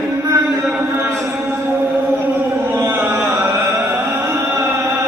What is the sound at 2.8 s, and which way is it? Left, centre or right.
Chant, right.